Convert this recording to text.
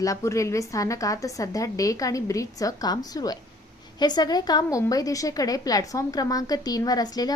Badlapur railway स्थानकात सध्या deck आणि ब्रिजचं काम सुरू आहे. हे सगळे काम मुंबई दिशेकडे प्लॅटफॉर्म क्रमांक 3 वर असलेल्या.